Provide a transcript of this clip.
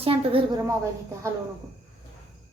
शांत धर बरं मोबाईल, इथं हलवू नको.